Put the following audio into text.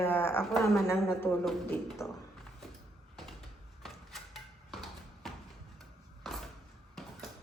Ako naman ang natulog dito.